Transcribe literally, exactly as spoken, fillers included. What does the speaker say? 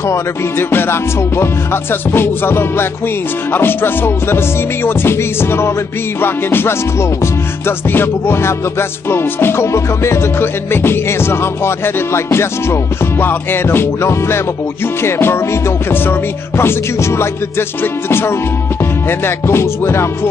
Connery did Red October. I test foes, I love black queens. I don't stress hoes, never see me on T V singing R and B, rocking dress clothes. Does the emperor have the best flows? Cobra Commander couldn't make me answer. I'm hard-headed like Destro. Wild animal, non-flammable. You can't burn me, don't concern me. Prosecute you like the district attorney. And that goes without.